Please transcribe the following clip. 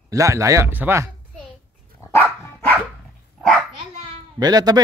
La, layo. Isa pa. Bella, tabi.